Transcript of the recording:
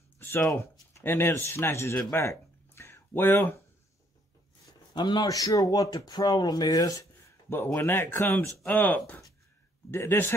So, and then snatches it back. Well, I'm not sure what the problem is, but when that comes up, this